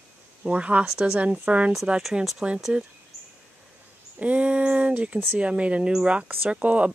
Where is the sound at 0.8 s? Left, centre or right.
Centre.